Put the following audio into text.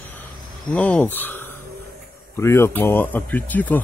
Ну вот, приятного аппетита.